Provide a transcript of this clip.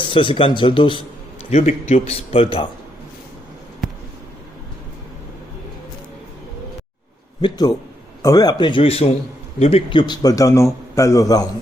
Shashikant Jardosh, Rubik cube સ્પર્ધા. મિત્રો, હવે આપણે જોઈશું રૂબિક ક્યુબ સ્પર્ધાનો પહેલો રાઉન્ડ.